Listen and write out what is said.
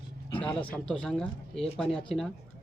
చాలా సంతోషంగా ఏ పని వచ్చినా.